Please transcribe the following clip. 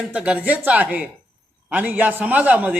गरजेचं आहे आणि या समाजामध्ये.